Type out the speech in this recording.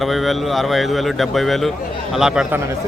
60,000, 65,000, 70,000 అలా పెడతాననేసి.